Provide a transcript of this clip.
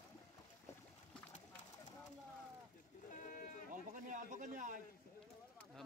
অল্প করে নিয়ে, অল্প করে নিয়ে আয়।